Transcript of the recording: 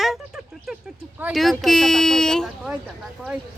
টুকি।